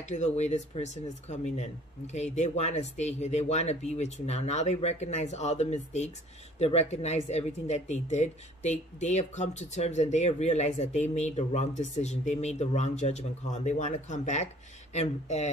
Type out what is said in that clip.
The way this person is coming in, okay? They want to stay here. They want to be with you now. Now they recognize all the mistakes. They recognize everything that they did. They have come to terms and they have realized that they made the wrong decision. They made the wrong judgment call. And they want to come back and